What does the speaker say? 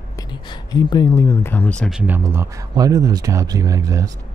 Can anybody leave in the comment section down below? Why do those jobs even exist?